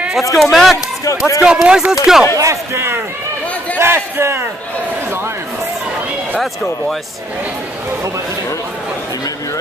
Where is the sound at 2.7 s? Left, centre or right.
Right.